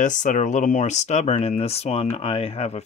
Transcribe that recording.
That are a little more stubborn. In this one, I have a